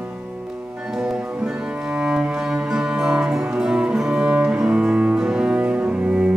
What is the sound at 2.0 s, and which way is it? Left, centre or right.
Cello, centre.